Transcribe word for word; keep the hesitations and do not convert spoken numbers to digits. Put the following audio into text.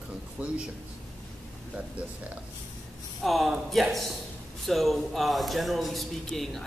Conclusions that this has? Uh, yes. So, uh, generally speaking,